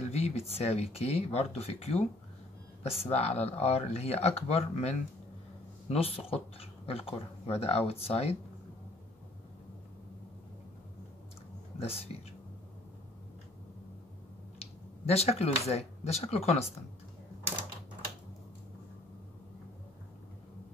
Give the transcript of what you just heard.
ال V بتساوي K برضو في Q، بس بقى على ال R اللي هي أكبر من نص قطر الكرة، يبقى ده outside the sphere. ده شكله إزاي؟ ده شكله constant.